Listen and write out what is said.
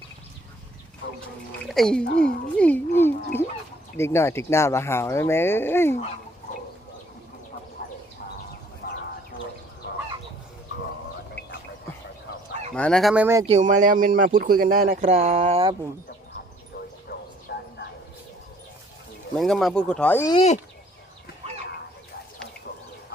เด็กหน่อยถึกหน้าละหาวแม่เอ้ย มานะครับแม่แม่จิ๋วมาแล้วเมนมาพูดคุยกันได้นะครับผม เมนก็มาพูดคุยถอย